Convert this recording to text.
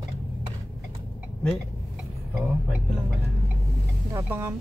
Hindi. Oo, 5 pa lang pala. Wala pa nga.